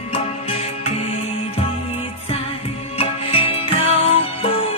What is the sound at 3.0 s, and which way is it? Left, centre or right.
Music, centre.